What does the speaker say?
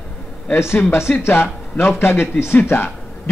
Simba 6 na off target 6.